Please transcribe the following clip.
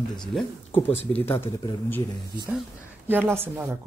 De zile, cu posibilitate de prelungire, evident, iar la semnarea.